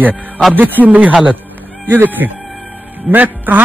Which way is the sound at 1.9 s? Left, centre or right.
Right.